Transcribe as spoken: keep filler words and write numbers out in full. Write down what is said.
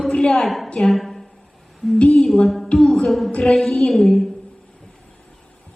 Прокляття, біла туга України.